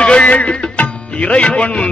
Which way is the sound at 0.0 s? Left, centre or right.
Left.